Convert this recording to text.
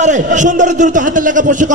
সুন্দর দ্রুত হাতের লেখা।